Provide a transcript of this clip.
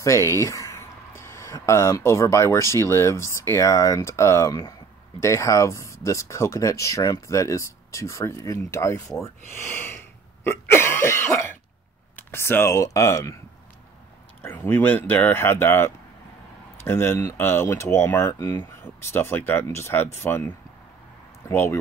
Cafe over by where she lives, and they have this coconut shrimp that is to freaking die for. So, we went there, had that, and then went to Walmart and stuff like that, and just had fun while we